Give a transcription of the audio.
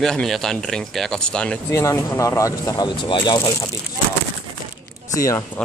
Myöhemmin jotain drinkkejä, katsotaan nyt. Siinä on ihanaa raakasta ravitsevaa jauhelihapizzaa. Siinä on.